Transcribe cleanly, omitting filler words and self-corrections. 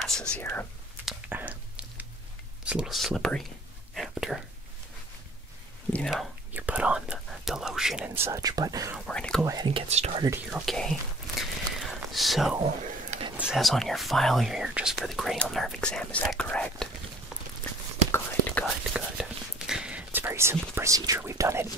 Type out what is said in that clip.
Glasses here. It's a little slippery after, you know, you put on the lotion and such, but we're going to go ahead and get started here, okay? So, it says on your file here just for the cranial nerve exam, is that correct? Good, good, good. It's a very simple procedure. We've done it.